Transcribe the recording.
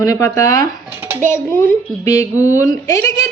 ধনে পাতা, বেগুন, বেগুন, এইটা কি?